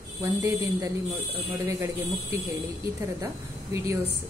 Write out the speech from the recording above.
ಒಂದೇ ದಿನದಲ್ಲಿ ಮೊಡವೆಗಳಿಗೆ ಮುಕ್ತಿ ಹೇಳಿ, ಈ ಥರದ ವಿಡಿಯೋಸ್.